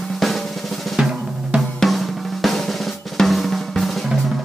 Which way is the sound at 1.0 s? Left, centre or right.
Centre.